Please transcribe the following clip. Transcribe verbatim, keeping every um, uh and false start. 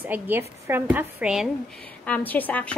A gift from a friend. Um, she's actually